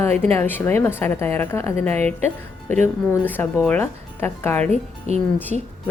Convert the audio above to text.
ഇതിനാവശ്യമായ മസാല തയ്യാറാക്കാം. അതിനായിട്ട് ഒരു 3 സബോള, തക്കാളി, ഇഞ്ചി,